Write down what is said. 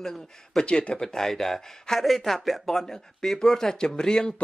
នឹងប្រជាធិបតេយ្យដែរ។ ហេតុអីថាពាក់ព័ន្ធហ្នឹង? ពីព្រោះថាចម្រៀង។